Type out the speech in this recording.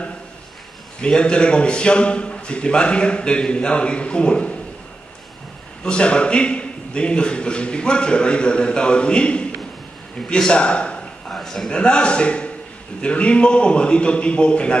Mediante la comisión sistemática de determinados delitos comunes. Entonces, a partir de 1984, a raíz del atentado de Turín, empieza a desangranarse el terrorismo como delito tipo penal.